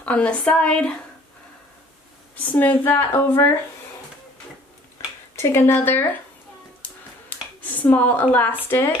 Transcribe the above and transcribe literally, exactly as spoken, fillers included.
On the side, smooth that over. Take another small elastic.